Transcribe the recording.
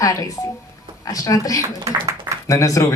ಹಾರೈಸಿ. ಅಷ್ಟು ಮಾತ್ರ ಹೇಳೋದು. ನನ್ನ ಹೆಸರು.